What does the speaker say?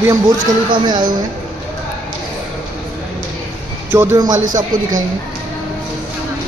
अभी हम बुर्ज खलीफा में आए हुए हैं, 14वें माले से आपको दिखाएंगे।